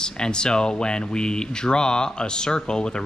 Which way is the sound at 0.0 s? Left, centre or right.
Left.